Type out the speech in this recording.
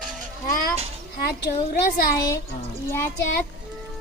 हा चौरस आहे. याच्यात.